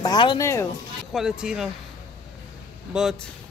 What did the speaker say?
But I don't know. Quality, you know. But.